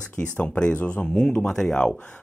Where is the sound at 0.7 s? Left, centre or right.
Left.